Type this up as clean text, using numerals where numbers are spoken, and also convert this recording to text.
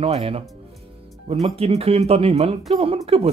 ນ້ອຍໆເນາະ. ມັນມາກິນຄືນຕອນນີ້ ມັນຄືວ່າມັນຄືບໍ່